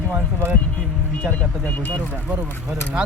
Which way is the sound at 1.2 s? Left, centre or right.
Left.